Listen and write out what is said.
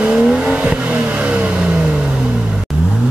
(no speech)